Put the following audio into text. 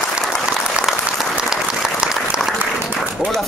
Όλα.